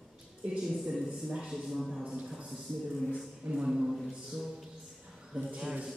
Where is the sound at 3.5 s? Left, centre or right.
Centre.